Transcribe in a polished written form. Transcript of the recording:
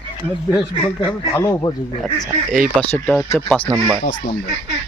বেশ বলতে হবে ভালো উপযোগী। আচ্ছা, এই পাশেরটা হচ্ছে 5 নাম্বার। 5 নম্বর।